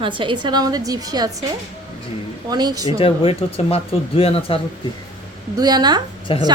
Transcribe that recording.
আচ্ছা, এছাড়া আমাদের জিপসি আছে। জি, অনেক সুন্দর। এটার ওয়েট হচ্ছে মাত্র 2 আনা 4 রত্তি। 2 আনা।